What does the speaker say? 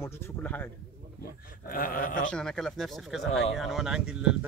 موجود في كل حاجة. ما ينفعش ان أنا اكلف نفسي في كذا حاجة يعني، وأنا عندي.